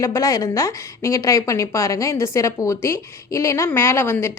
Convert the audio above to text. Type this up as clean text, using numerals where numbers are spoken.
அவைலபிளாக இருந்தால் நீங்கள் ட்ரை பண்ணி பாருங்கள் இந்த சிரப்பு ஊற்றி. இல்லைன்னா மேலே வந்துட்டு.